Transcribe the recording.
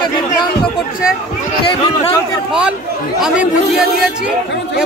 বিভ্রান্ত করছে, সেই বিভ্রান্তির ফল আমি বুঝিয়ে দিয়েছি।